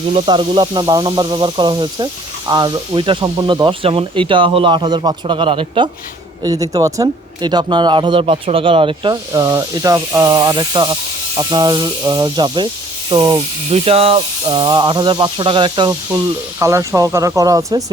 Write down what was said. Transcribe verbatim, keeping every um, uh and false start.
এগুলো তারগুলো আপনার বারো নম্বর ব্যবহার করা হয়েছে, আর ওইটা সম্পূর্ণ দশ। যেমন এইটা হলো আট হাজার পাঁচশো টাকার আরেকটা, এই যে দেখতে পাচ্ছেন, এটা আপনার আট হাজার পাঁচশো টাকার আরেকটা, এটা আরেকটা আপনার যাবে। তো দুইটা আট হাজার পাঁচশো টাকার একটা ফুল কালার সহকারে করা আছে।